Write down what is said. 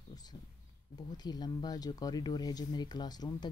बहुत ही लंबा जो कॉरिडोर है जो मेरे क्लासरूम तक।